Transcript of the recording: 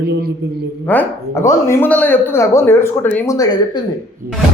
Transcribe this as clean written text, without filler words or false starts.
చెప్పింది మీకు? ఆ? అగో నీ ముందర చెప్తుంది, అగో నేర్చుకుంటా నీ ముందే కదా చెప్పింది.